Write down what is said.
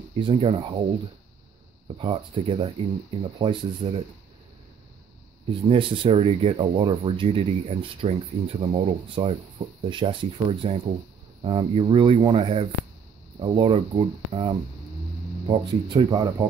isn't going to hold the parts together in the places that it is necessary to get a lot of rigidity and strength into the model. So the chassis, for example, you really want to have a lot of good epoxy, two-part epoxy.